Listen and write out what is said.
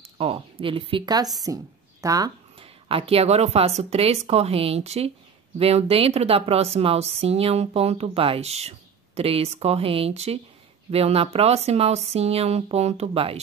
Ó, ele fica assim, tá? Aqui agora eu faço 3 correntes, venho dentro da próxima alcinha, um ponto baixo. 3 correntes, venho na próxima alcinha, um ponto baixo.